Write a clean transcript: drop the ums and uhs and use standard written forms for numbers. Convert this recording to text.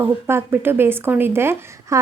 ಉಪ್ಪು ಹಾಕ್ಬಿಟ್ಟು ಬೇಯಿಸ್ಕೊಂಡಿದ್ದೆ.